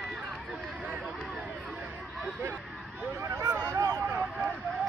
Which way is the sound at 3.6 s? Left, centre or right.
Right.